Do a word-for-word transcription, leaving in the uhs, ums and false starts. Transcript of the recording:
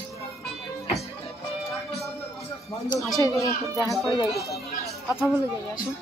আসো এদিকে একটু দেখা করে যাই, কথা বলে যাই, আসো।